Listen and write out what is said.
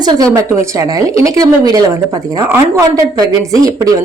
Welcome back to my channel. இன்னைக்கு நம்ம வீடியோல வந்து பார்த்தீங்கன்னா அன்வான்ட் பிரெக்னன்சி எப்படி வந்து